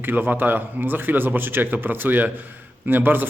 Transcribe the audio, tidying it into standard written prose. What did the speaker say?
kW. No za chwilę zobaczycie, jak to pracuje. Bardzo